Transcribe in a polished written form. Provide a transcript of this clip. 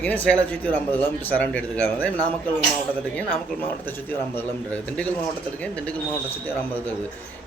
சேலம் சுற்றி ஒரு 50 kilometre surround எடுத்துக்காங்க. அதே நாமக்கல் மாவட்டத்தில் இருக்கீங்க, நாமக்கல் மாவட்டத்தை சுற்றி ஒரு 50 கிலோமீட்டர் இருக்குது. திண்டுக்கல் மாவட்டத்தில் இருக்கீங்க, திண்டுக்கல் மாவட்டத்தை சுற்றி ஒரு 50 இருக்குது.